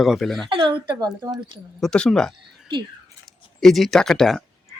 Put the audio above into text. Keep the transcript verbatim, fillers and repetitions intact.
টাকাও পেলে না। হ্যালো, উত্তর বলো, তোমার উত্তর বলো। উত্তর শুনবা? কি? এই যে টাকাটা।